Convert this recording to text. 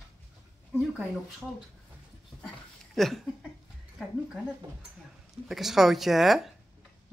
Nu kan je nog op schoot. Ja. Kijk, nu kan het nog. Ja. Lekker schootje, hè?